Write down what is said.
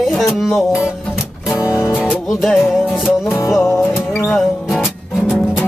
And the one who will dance on the floor around.